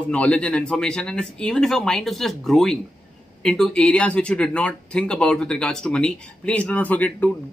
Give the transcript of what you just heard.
Knowledge and information. And even if your mind is just growing into areas which you did not think about with regards to money, please do not forget to